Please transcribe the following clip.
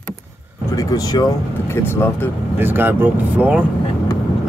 Pretty good show. The kids loved it. This guy broke the floor.